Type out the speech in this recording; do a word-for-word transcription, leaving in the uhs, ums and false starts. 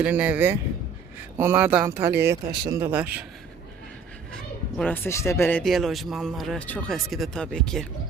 Evi. Onlar da Antalya'ya taşındılar. Burası işte belediye lojmanları. Çok eskidi tabii ki.